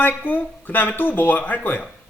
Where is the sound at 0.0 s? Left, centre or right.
Left.